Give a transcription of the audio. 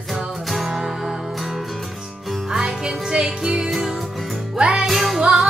All about. I can take you where you want.